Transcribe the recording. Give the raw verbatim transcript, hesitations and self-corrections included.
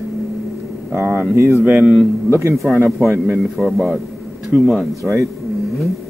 Um, he's been looking for an appointment for about two months, right? Mm-hmm.